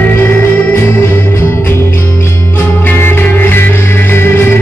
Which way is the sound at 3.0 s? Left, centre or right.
Left.